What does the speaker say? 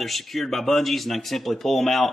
They're secured by bungees, and I can simply pull them out.